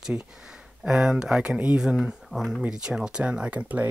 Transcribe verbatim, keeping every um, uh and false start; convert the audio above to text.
And I can even, on MIDI channel ten, I can play.